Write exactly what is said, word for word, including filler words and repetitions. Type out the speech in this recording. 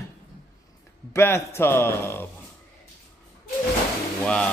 Bathtub. Wow.